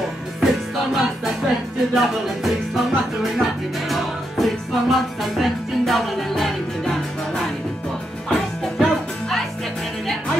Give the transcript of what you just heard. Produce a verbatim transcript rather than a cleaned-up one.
Six long months I spent in Dublin, six long months doing nothing at all. Six long months I spent in Dublin, learning to dance while I before. I stepped out, I stepped in again. I